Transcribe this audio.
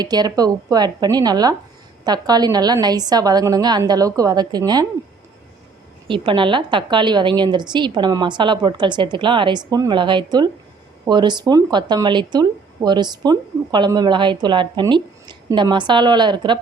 அதுக்கேற்ப உப்பு ஆட் பண்ணி நல்லா தக்காளி நல்லா நைஸாக வதங்கணுங்க. அந்த அளவுக்கு வதக்குங்க. இப்போ நல்லா தக்காளி வதங்கி வந்துருச்சு. இப்போ நம்ம மசாலா பொருட்கள் சேர்த்துக்கலாம். அரை ஸ்பூன் மிளகாய்த்தூள், 1 ஸ்பூன் கொத்தமல்லி தூள், 1 ஸ்பூன் குழம்பு மிளகாய்த்தூள் ஆட் பண்ணி இந்த மசாலாவில் இருக்கிற.